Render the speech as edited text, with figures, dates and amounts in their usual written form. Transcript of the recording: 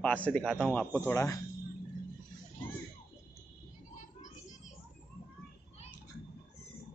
पास से दिखाता हूँ आपको थोड़ा।